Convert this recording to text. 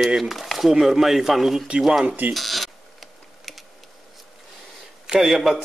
Come ormai fanno tutti quanti, carica.